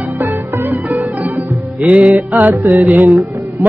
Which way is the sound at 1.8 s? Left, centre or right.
Right.